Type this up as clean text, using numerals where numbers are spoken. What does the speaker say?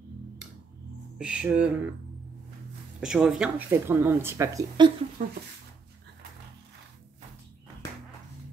Je reviens, je vais prendre mon petit papier.